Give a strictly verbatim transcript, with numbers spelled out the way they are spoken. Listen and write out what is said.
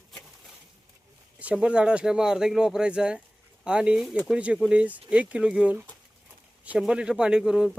शंभर झाडं असल्यामुळे अर्धा किलो वापरायचा आहे आणि एकोणीस एकोणीस एक किलो घेऊन शंभर लिटर पाणी करून.